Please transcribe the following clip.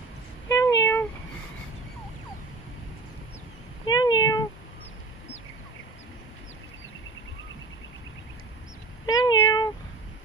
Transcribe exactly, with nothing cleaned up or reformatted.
Meow meow. Meow meow. Meow meow.